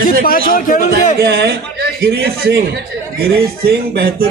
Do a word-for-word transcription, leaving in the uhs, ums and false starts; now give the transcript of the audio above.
पाच ओव्हर खेळून घे. गया है गिरीश सिंह, गिरीश सिंह बेहतर.